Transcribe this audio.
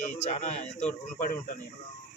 చాలా ఎంతో రుణపడి ఉంటాను నేను.